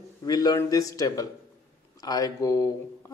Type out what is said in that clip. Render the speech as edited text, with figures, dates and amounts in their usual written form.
We learned this table. I go,